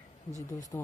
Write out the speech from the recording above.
जी दोस्तों।